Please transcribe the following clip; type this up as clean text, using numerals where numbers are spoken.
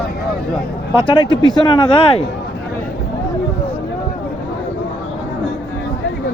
বাচ্চাটা একটু পিছনে আনা যায়।